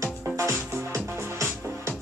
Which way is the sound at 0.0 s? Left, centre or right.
Right.